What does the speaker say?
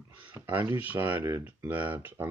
I decided that I'm